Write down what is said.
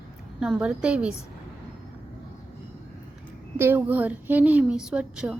Number 23. देवघर हे नेहमी स्वच्छ.